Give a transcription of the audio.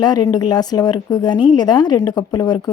ఇలా 2 గ్లాసుల వరకు కానీ లేదా 2 కప్పుల వరకు.